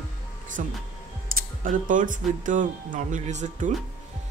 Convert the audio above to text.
some other parts with the normal greaser tool.